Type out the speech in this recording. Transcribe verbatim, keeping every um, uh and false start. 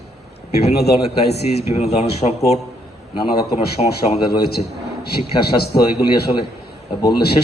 বিভিন্ন ধরনের ক্রাইসিস, বিভিন্ন ধরনের সংকট, নানা রকমের সমস্যা আমাদের রয়েছে। শিক্ষা, স্বাস্থ্য, এগুলি আসলে বললে শেষ।